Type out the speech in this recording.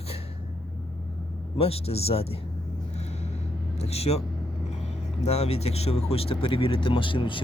Бачите, ззаді. Так що, навіть якщо ви хочете перевірити машину, чи